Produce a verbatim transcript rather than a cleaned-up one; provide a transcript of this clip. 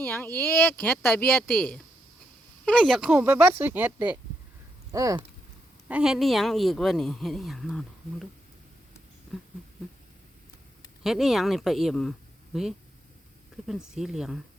หยังอีกเห็ดตาเบียติ อยากหูไปบัดสุเห็ดเด้ เออ แล้วเห็ดอีหยังอีกวะนี่เห็ดอีหยังนอนมึงดู เห็ดอีหยังนี่ปลาเอ็มเฮ้ย คือเป็นสีเหลือง